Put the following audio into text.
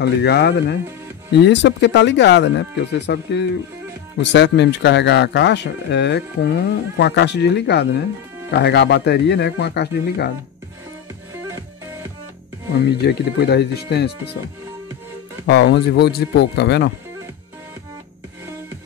Tá ligada, né? E isso é porque tá ligada, né? Porque você sabe que o certo mesmo de carregar a caixa é com a caixa desligada, né? Carregar a bateria, né? Com a caixa desligada. Vou medir aqui depois da resistência, pessoal. Ó, 11 volts e pouco, tá vendo?